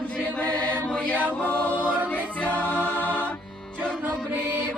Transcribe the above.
Живе моя горлиця, чорнобрива.